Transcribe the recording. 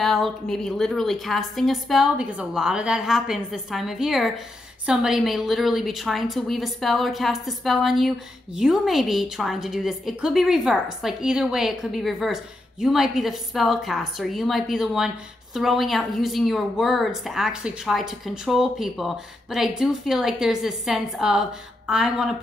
Maybe literally casting a spell, because a lot of that happens this time of year. Somebody may literally be trying to weave a spell or cast a spell on you. You may be trying to do this. It could be reversed. Like either way, it could be reversed. You might be the spellcaster. You might be the one throwing out, using your words to actually try to control people. But I do feel like there's this sense of, I want to